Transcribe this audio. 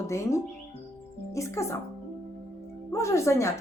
Годині і сказав: "Можеш зайняти.